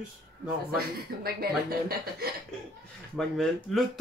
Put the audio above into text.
Non, Magmel. Magmel. Le